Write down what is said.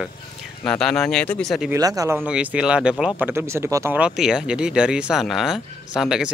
Nah, tanahnya itu bisa dibilang kalau untuk istilah developer itu bisa dipotong roti ya. Jadi dari sana sampai ke